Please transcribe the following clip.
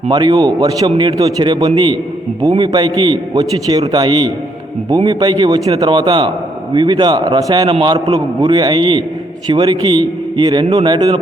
మరియు వర్షం నీటితో చర్య పొంది భూమిపైకి వచ్చి చేరుతాయి. భూమిపైకి వచ్చిన తర్వాత వివిధ రసాయన మార్పులకు గురి అయ్యి చివరికి ఈ రెండు నైట్రోజన్.